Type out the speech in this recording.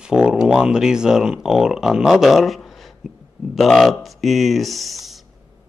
For one reason or another, that is.